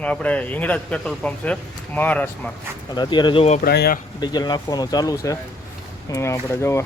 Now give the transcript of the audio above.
આપણે Hinglaj petrol pump છે મહારાષ્ટ્રમાં. એટલે અત્યારે જો આપણે અહીંયા ડીઝલ નાખવાનું ચાલુ છે. આપણે જો.